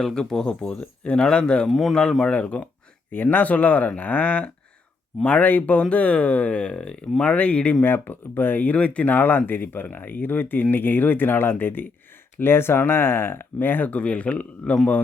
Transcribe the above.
போக போகுது. இதனால் அந்த 3 நாள் மழை இருக்கும். என்ன சொல்ல வரேன்னா, மழை இப்போ வந்து மழை இடி மேப்பு இப்போ 24ஆம் தேதி பாருங்கள். இன்றைக்கி 24ஆம் தேதி லேசான மேகக்குவியல்கள் ரொம்ப.